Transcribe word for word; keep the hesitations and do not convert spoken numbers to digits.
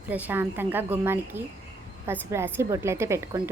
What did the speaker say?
ప్రశాంతంగా గుమ్మానికి పసుపు రాసి బొట్లు అయితే పెట్టుకుంటున్నాను.